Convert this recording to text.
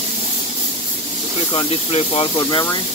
You click on display fault code memory.